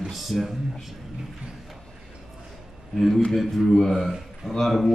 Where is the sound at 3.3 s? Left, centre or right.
Centre.